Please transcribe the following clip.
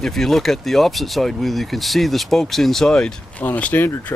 If you look at the opposite side wheel, you can see the spokes inside on a standard